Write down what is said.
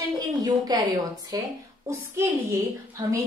In eukaryotes है, उसके लिए हमें।